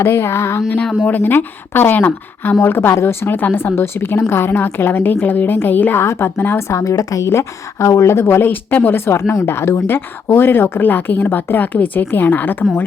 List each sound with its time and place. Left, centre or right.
0.0 s music: left
1.0 s speech: left